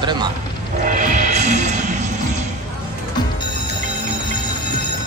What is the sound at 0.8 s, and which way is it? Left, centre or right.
Music, right.